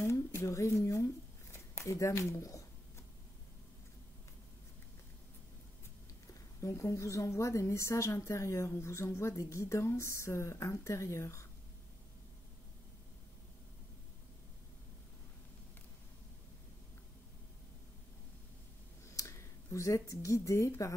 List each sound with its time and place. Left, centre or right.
0.0 s a sound: left
1.5 s speech: left
6.6 s a woman's voice: left
19.1 s speech: left